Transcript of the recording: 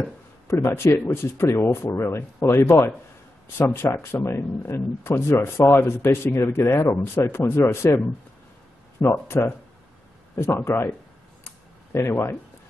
Pretty much it, which is pretty awful, really. Although you buy some chucks, I mean, and 0.05 is the best you can ever get out of them, so 0.07, it's not great. Anyway.